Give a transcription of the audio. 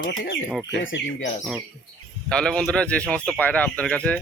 ঠিক আছে, ওকে। Setting pair আছে। ওকে, তাহলে বন্ধুরা যে সমস্ত পায়রা আপনার কাছে।